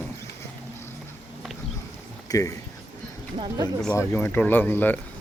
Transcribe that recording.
Okay, അതിന്റെ ഭാഗമായിട്ടുള്ള നല്ല.